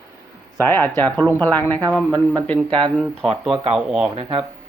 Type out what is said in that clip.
สายอาจจะพลุงพลังนะครับว่ามันเป็นการถอดตัวเก่าออกนะครับ